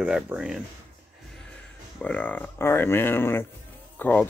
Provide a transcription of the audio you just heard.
Of that brand. But alright, man, I'm gonna call.